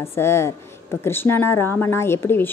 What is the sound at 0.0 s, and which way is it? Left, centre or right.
A woman's voice, centre.